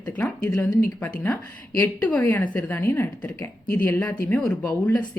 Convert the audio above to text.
எடுத்துக்கலாம். இதில் வந்து இன்றைக்கி பார்த்தீங்கன்னா 8 வகையான சிறுதானியம் நான் எடுத்திருக்கேன். இது எல்லாத்தையுமே ஒரு பவுலில்.